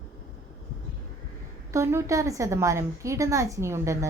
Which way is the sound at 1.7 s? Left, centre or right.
Centre.